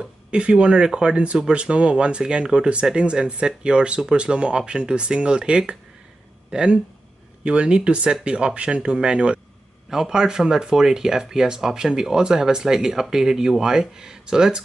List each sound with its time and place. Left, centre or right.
0.0 s speech: right